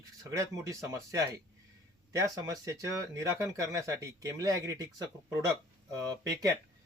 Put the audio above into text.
सगळ्यात मोठी समस्या आहे. त्या समस्येचं निराकरण करण्यासाठी केमले ॲग्रीटेकचं प्रोडक्ट पेकॅट.